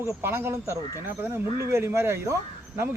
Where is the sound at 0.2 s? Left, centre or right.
Right.